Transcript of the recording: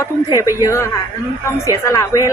ทุ่มเทไปเยอะค่ะต้องเสียสละเว